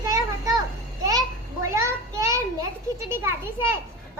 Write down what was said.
ગયો હતો. તે બોલ્યો કે મેં જ ખીચડી ખાધી છે.